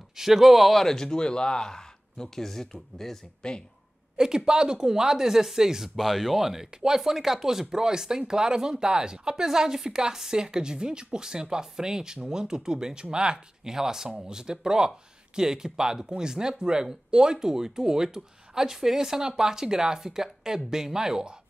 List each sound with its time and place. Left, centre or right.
0.1 s speech: centre
4.5 s speech: centre
5.9 s speech: centre